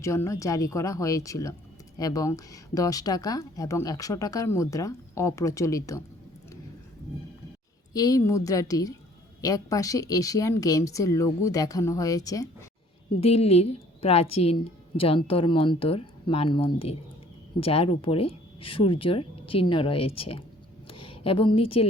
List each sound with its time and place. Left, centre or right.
0.0 s speech: centre
7.9 s speech: centre
13.1 s a woman's voice: left
21.0 s a sound: left